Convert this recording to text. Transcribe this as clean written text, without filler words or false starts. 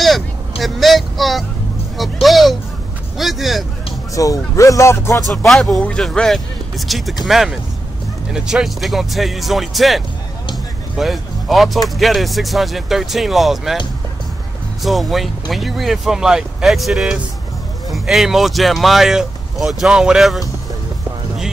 Him and make our abode with him. So real love according to the Bible, what we just read, is keep the commandments. In the church, they're going to tell you it's only 10. But it's all told together, it's 613 laws, man. So when you reading from like Exodus, from Amos, Jeremiah, or John, whatever, you